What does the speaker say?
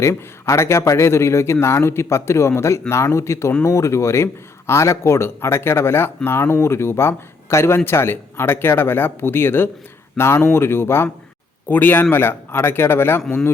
അടയ്ക്ക പഴയതൊരു കിലോയ്ക്ക് 410 രൂപ മുതൽ 490 രൂപ വരെയും. ആലക്കോട് അടയ്ക്കയുടെ വില 400 രൂപ. കരുവഞ്ചാൽ അടയ്ക്കയുടെ വില പുതിയത് 400 രൂപ. കുടിയാൻമല അടയ്ക്കയുടെ വില.